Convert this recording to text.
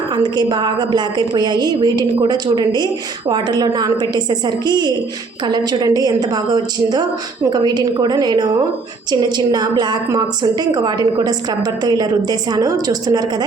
అందుకే బాగా బ్లాక్ అయిపోయాయి. వీటిని కూడా చూడండి, వాటర్లో నానబెట్టేసేసరికి కలర్ చూడండి ఎంత బాగా వచ్చిందో. ఇంకా వీటిని కూడా నేను చిన్న చిన్న బ్లాక్ మార్క్స్ ఉంటే ఇంకా వాటిని కూడా స్క్రబ్బర్తో ఇలా రుద్దేశాను. చూస్తున్నారు కదా.